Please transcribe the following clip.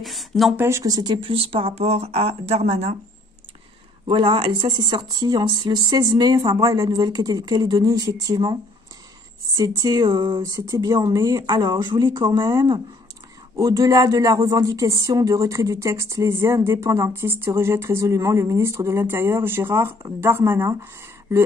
N'empêche que c'était plus par rapport à Darmanin. Voilà, allez, ça c'est sorti le 16 mai, enfin bref, la Nouvelle-Calédonie, effectivement. C'était bien en mai. Alors, je vous lis quand même. Au-delà de la revendication de retrait du texte, les indépendantistes rejettent résolument le ministre de l'Intérieur, Gérald Darmanin. Le